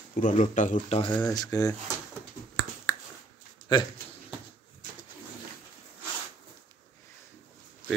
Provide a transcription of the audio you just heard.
पूरा लोटा सोटा है इसके। है।